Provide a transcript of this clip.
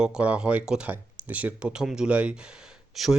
করা হয় কোথায়? দেশের প্রথম জুলাই শহীদ।